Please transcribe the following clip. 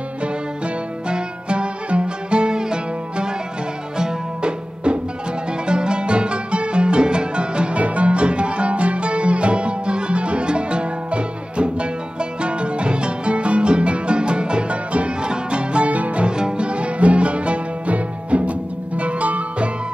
(no speech)